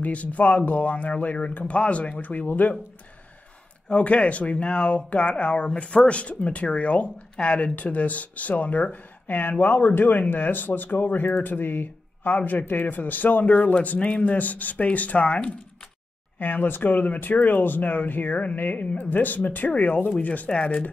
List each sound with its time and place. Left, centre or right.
0.0 s speech: left
3.9 s speech: left
16.3 s speech: left